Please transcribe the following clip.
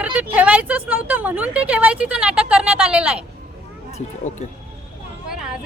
ते ठेवायचंच नव्हतं म्हणून ते केवायसीचं नाटक करण्यात आलेलं आहे. ठीक आहे, ओके.